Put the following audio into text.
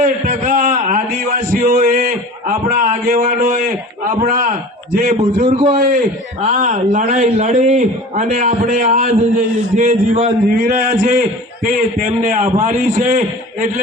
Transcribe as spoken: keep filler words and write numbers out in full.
ટકા આદિવાસીઓએ, આપણા આગેવાનોએ, આપણા જે બુઝુર્ગોએ આ લડાઈ લડી અને આપણે આજ જે- જે જીવન જીવી રહ્યા છે તે તેમને આભારી છે. એટલે.